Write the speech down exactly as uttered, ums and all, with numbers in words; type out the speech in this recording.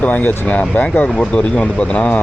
வாங்கியாச்சுங்க. Bangkok பொறுத்த வரைக்கும் வந்து பார்த்தீங்கன்னா.